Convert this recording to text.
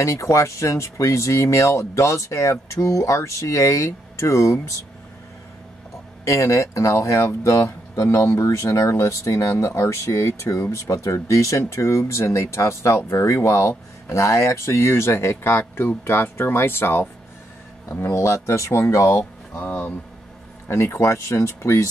Any questions, please email. It does have two RCA tubes in it, and I'll have the numbers in our listing on the RCA tubes, but they're decent tubes and they test out very well. And I actually use a Hickok tube tester myself. I'm going to let this one go. Any questions, please